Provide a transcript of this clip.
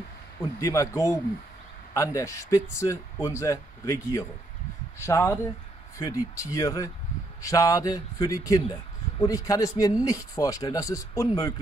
Und Demagogen an der Spitze unserer Regierung. Schade für die Tiere, schade für die Kinder. Und ich kann es mir nicht vorstellen, das ist unmöglich.